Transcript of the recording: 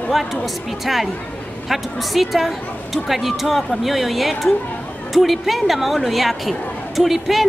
Watu hospitali, hatukusita, tukajitoa kwa mioyo yetu. Tulipenda maono yake, tulipenda.